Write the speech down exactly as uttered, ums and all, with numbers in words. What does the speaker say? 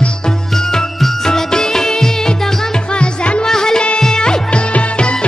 زړه دې د غم خزان وهلی.